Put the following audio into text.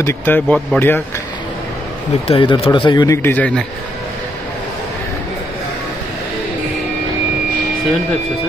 दिखता है, बहुत बढ़िया दिखता है। इधर थोड़ा सा यूनिक डिजाइन है। 75 sir.